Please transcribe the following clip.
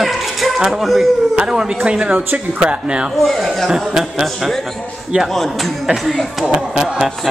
I don't want to be cleaning up no chicken crap now. Ready? Yeah. 1, 2, 3, 4, 5, 6.